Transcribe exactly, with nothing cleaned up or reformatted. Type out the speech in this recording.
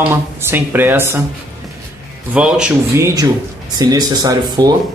Sem pressa. Volte o vídeo se necessário for.